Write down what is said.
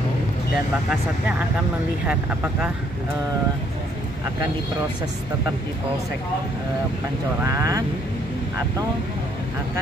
Dan Wakasatnya akan melihat apakah akan diproses tetap di Polsek Pancoran atau akan.